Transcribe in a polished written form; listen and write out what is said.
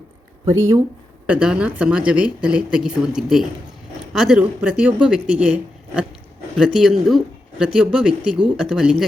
ಪರಿಯೂ ಪ್ರಧಾನ ಸಮಾಜವೇ ತಲೆ ತಗ್ಗಿಸುವಂತಿದೆ. ಆದರೂ ಪ್ರತಿಯೊಬ್ಬ ವ್ಯಕ್ತಿಗೂ ಅಥವಾ ಲಿಂಗ.